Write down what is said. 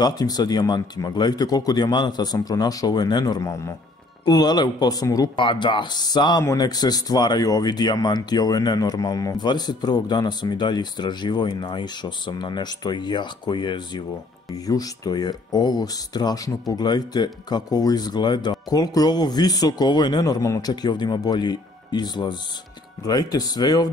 Zatim sa dijamantima. Gledajte koliko dijamanata sam pronašao, ovo je nenormalno. Lele, upao sam u rupu. Pa da, samo nek se stvaraju ovi dijamanti, ovo je nenormalno. 21. dana sam i dalje istraživao i naišao sam na nešto jako jezivo. Ju što je ovo strašno, pogledajte kako ovo izgleda. Koliko je ovo visoko, ovo je nenormalno. Čekaj, ovdje ima bolji izlaz. Gledajte, sve je ovdje.